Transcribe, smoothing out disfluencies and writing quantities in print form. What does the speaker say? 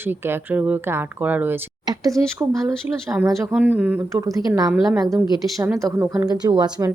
সেই ক্যারেক্টারগুলোকে আর্ট করা রয়েছে। একটা জিনিস খুব ভালো ছিল যে আমরা যখন টোটো থেকে নামলাম একদম গেটের সামনে, তখন ওখানকার যে ওয়াচম্যান।